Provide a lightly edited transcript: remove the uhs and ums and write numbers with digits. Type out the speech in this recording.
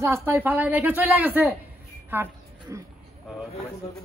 রাস্তায় ফালাই রেখে চলে গেছে। আর।